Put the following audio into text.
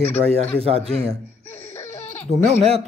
Ouvindo aí a risadinha do meu neto.